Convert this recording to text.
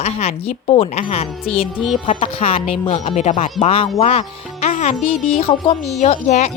อาหารญี่ปุ่นอาหารจีนที่ภัตตาคารในเมืองอเมดาบัดบ้างว่าอาหารดีๆเขาก็มีเยอะแยะ